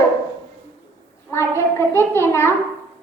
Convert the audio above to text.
माझ्या कथेचे नाव.